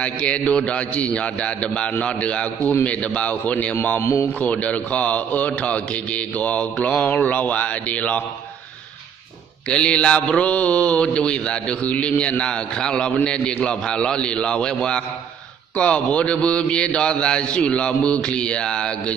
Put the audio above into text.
ကဲဒိၣ်ထီၣ်စံၣ်ညီၣ်တၢ်တဘၣ်နီတဂၤ ကူမ့ၢ်တဘၣ်အဃိန့ၣ် မ်မူခိၣ်ဒီးတခီ အၢထီၣ်က့ၤက့ၤကီးကျီလီၤဝဲအဒ့လီၤ။ ကလံၤလၢပြိ တဝံသးတဃုလံမျက်နှာ ခါလီၤပနဲဒ့ကျီၢ်ဖးလီၤလံာ်လီၤဝဲပှၤ ကီၢ်ဖိတဖုပျ့ၤထီၣ်သးဆူၣ်လီၤမုၢ်ချံယၤ က